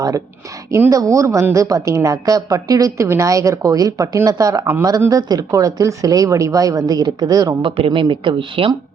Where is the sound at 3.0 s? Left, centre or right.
Right.